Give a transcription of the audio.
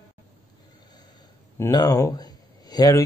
Now here we